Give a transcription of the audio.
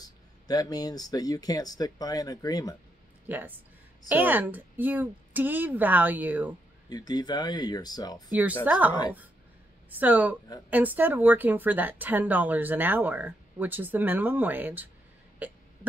That means that you can't stick by an agreement. Yes. So, and you devalue. You devalue yourself. Yourself. Right. So instead of working for that $10 an hour, which is the minimum wage, the